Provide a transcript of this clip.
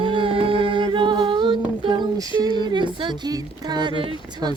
외로운 병실에서 기타를.